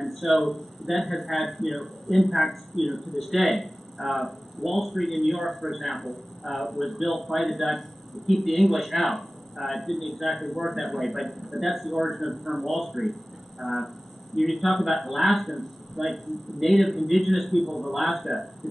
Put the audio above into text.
And so that has had, impacts, to this day. Wall Street in New York, for example, was built by the Dutch to keep the English out. It didn't exactly work that way, but that's the origin of the term Wall Street. You talk about Alaskans, like native indigenous people of Alaska.